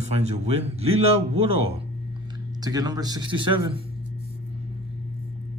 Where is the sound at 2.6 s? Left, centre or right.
Centre.